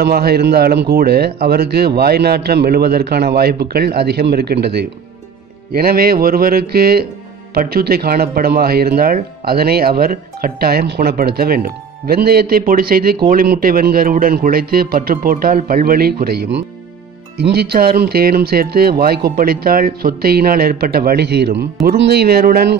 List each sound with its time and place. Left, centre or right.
0.0 s speech: right